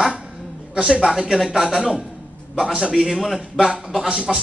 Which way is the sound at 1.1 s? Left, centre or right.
Centre.